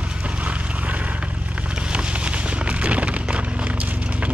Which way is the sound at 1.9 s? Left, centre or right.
Right.